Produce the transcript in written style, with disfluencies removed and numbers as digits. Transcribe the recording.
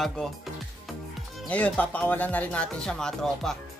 Bago. Ngayon, papakawalan na rin natin siya mga tropa.